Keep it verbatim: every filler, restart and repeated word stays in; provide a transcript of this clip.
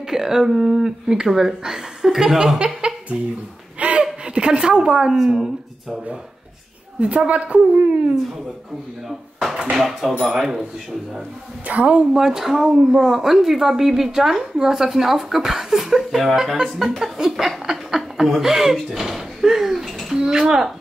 Ähm, Mikrowelle. Genau. Die, Die kann zaubern. Die Zauber. Die zaubert Kuchen. Die zaubert Kuchen, genau. Die macht Zauberei, wollte ich schon sagen. Zauber, Zauber. Und wie war Bibi Jan? Du hast auf ihn aufgepasst. Der war ganz lieb. Ja. Guck mal, wie schüchtern.